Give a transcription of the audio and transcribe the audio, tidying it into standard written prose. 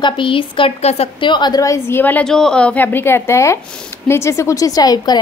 का piece cut कर सकते हो, अदरवाइज ये वाला जो फैब्रिक रहता है नीचे से कुछ इस टाइप का।